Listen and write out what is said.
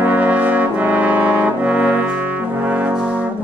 (no speech)